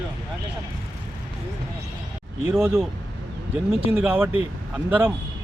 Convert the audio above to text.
ఈరోజు జన్మించింది కాబట్టి అందరం.